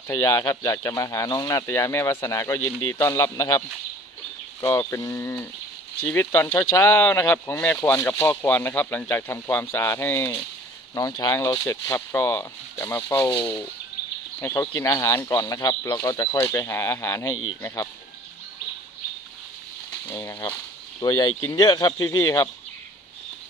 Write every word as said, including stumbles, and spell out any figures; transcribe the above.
ทยาครับ อยากจะมาหาน้องนาตยาแม่วาสนาก็ยินดีต้อนรับนะครับ ก็เป็นชีวิตตอนเช้าๆนะครับ ของแม่ควานกับพ่อควานนะครับ หลังจากทำความสะอาดให้น้องช้างเราเสร็จครับ ก็จะมาเฝ้าให้เขากินอาหารก่อนนะครับแล้วก็จะค่อยไปหาอาหารให้อีกนะครับ นี่นะครับ ตัวใหญ่กินเยอะครับพี่ๆครับ